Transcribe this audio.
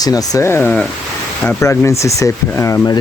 আছে, pregnancy safe medicine.